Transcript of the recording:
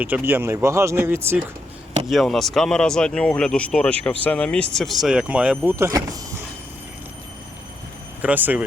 Об'ємний багажний відсік. Є у нас камера заднього огляду, шторочка, все на місці, все як має бути. Красивий.